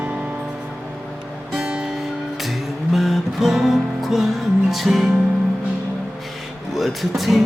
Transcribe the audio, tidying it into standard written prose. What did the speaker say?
ตื่นมาพบความจริง ว่าเธอทิ้ง